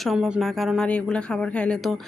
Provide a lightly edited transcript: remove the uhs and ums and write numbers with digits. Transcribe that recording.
সম্ভব না, কারণ আর এগুলো খাবার খাইলে তো।